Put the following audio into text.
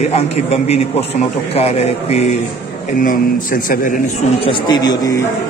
Anche i bambini possono toccare qui e senza avere nessun fastidio di.